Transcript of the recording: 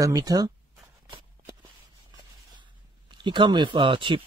Meter. It comes with a cheap.